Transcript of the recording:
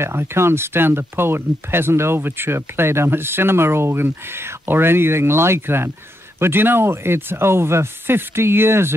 I can't stand the Poet and Peasant Overture played on a cinema organ or anything like that. But you know, it's over 50 years